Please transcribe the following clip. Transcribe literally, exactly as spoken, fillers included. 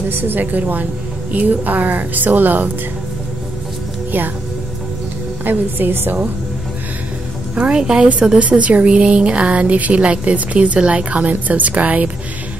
This is a good one. You are so loved. Yeah, I would say so. Alright guys, so this is your reading, and if you like this, please do like, comment, subscribe.